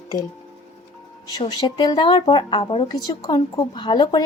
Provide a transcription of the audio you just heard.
তেল। সর্ষের তেল দেওয়ার পর আবারও কিছুক্ষণ খুব ভালো করে।